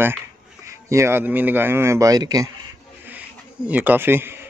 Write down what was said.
ये आदमी लगाए हुए हैं बाहर के, ये काफ़ी।